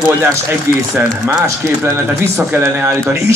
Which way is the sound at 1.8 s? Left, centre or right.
Right.